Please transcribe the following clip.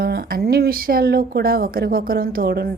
అన్ని విషయాల్లో కూడా ఒకరికొకరు తోడు.